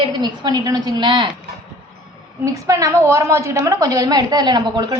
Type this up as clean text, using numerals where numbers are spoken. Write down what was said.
எடுத்து மிக்ஸ் பண்ணிட்டோம்னு வச்சுங்களேன். மிக்ஸ் பண்ணாமல் ஓரமாக வச்சுக்கிட்டோம்னா கொஞ்சம் கொஞ்சமாக எடுத்து அதில் நம்ம கொழுக்கட்டை.